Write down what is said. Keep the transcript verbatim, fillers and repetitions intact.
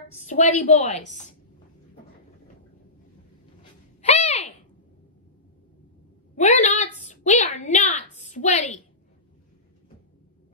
Sweaty boys. Hey! We're not, we are not sweaty.